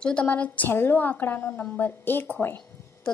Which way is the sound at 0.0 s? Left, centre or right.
Centre.